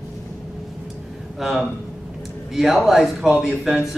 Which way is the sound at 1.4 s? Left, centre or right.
Centre.